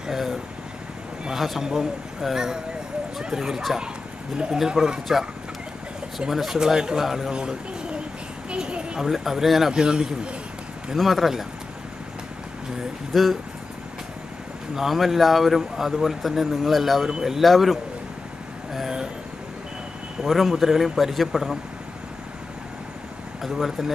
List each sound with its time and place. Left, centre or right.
0.1 s a man's voice: centre
9.8 s a man's voice: centre
11.0 s speech: centre
13.1 s speech: centre
14.8 s speech: centre
18.7 s vehicle: centre
20.2 s speech: centre
23.4 s speech: centre